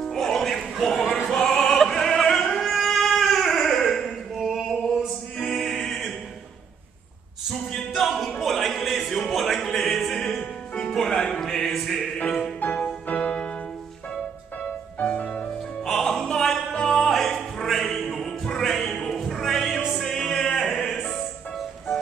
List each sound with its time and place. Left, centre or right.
0.0 s music: centre
0.8 s a sound: centre
1.3 s music: centre
2.7 s a sound: centre
5.5 s music: centre
7.9 s a capella: centre
9.3 s music: centre
12.6 s music: left
13.1 s music: left
15.8 s music: centre